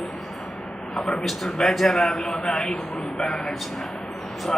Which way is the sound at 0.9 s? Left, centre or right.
Centre.